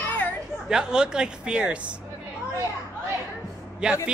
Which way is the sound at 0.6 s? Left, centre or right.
Centre.